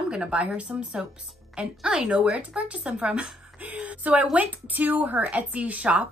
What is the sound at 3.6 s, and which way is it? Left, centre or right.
Speech, right.